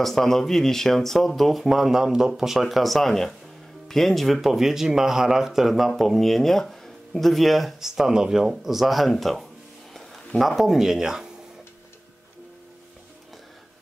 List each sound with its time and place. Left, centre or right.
0.0 s speech: centre
9.9 s a sound: centre
10.5 s speech: centre